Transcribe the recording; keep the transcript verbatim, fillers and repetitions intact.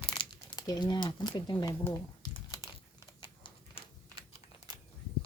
แกะยากมันเป็นจังไดบ่รู้